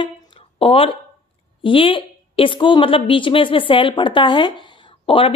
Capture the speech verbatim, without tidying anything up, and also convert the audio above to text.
और ये इसको मतलब बीच में इसमें सेल पड़ता है और अभी।